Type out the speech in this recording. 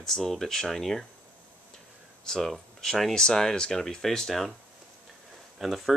It's a little bit shinier. So shiny side is going to be face down, and the first